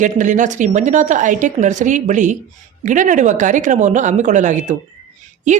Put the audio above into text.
ಗೇಟ್ನಲ್ಲಿನ Shri Manjunatha high tech nursery ಬಳಿ ಗಿಡ ನೆಡುವ ಕಾರ್ಯಕ್ರಮವನ್ನು ಹಮ್ಮಿಕೊಳ್ಳಲಾಗಿತ್ತು. ಈ